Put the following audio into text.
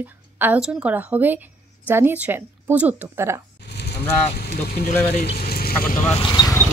আয়োজন করা হবে, জানিয়েছেন পুজো উদ্যোক্তারা। আমরা দক্ষিণ জোলাইবাড়ি সাগরডোবার।